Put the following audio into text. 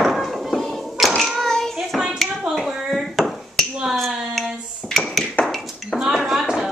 If my tempo word was moderato,